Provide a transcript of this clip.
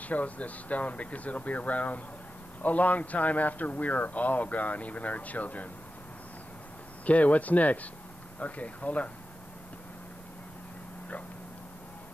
Chose this stone because it'll be around a long time after we are all gone, even our children. Okay, what's next? Okay, hold on. Go.